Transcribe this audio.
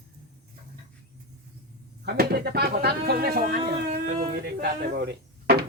เขามีเลยจะป้าขอตัดเครื่องได้สองอันเนี่ย มันบ่มีเด็กตัดได้บ่ดิ